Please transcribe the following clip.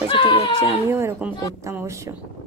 ছোটাছুটি করছে। আমিও এরকম করতাম অবশ্য।